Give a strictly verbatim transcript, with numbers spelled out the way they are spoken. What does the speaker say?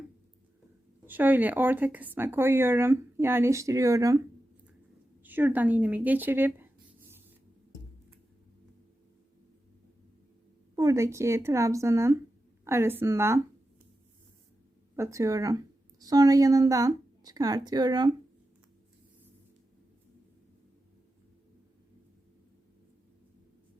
Şöyle orta kısma koyuyorum, yerleştiriyorum. Şuradan iğnemi geçirip buradaki trabzanın arasından batıyorum. Sonra yanından çıkartıyorum.